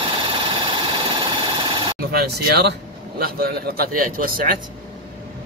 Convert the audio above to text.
معنا السيارة، لاحظوا ان حلقات الياي توسعت.